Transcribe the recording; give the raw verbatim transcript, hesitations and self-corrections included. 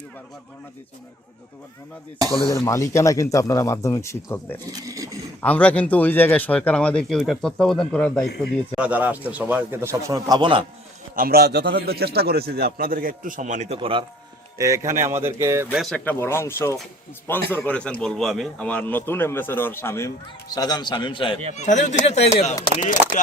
বারবার ধর্ণা দিয়েছি ওনার কাছে, যতবার ধর্ণা দিয়েছি কলেজের মালিকানা কিন্তু আপনারা মাধ্যমিক শিক্ষকদের। আমরা কিন্তু ওই জায়গায় সরকার আমাদেরকে ওইটার তত্ত্বাবধান করার দায়িত্ব দিয়েছে। যারা আসছেন সবাইকে তো সবসময় পাবো না, আমরা যথাসাধ্য চেষ্টা করেছি যে আপনাদেরকে একটু সম্মানিত করার। এখানে আমাদেরকে বেশ একটা বড় অংশ স্পন্সর করেছেন বলবো আমি, আমার নতুন অ্যাম্বাসেডর শামীম শাহজাহান শামীম সাহেব, উনি।